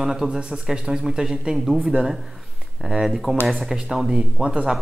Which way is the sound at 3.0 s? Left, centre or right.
Centre.